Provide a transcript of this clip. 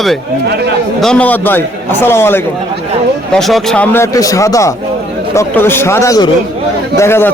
ধন্যবাদ ভাই, আসসালামু আলাইকুম। দর্শক, সামনে একটি সাদা টকটকে সাদা গরু দেখা যাচ্ছে।